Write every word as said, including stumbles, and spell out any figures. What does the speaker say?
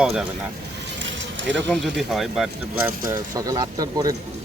পাওয়া যাবে না, এরকম যদি হয়, বাট সকাল আটটার পরে।